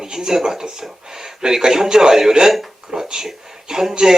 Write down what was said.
흰색으로 안 떴어요. 그러니까 현재 완료는 그렇지. 현재.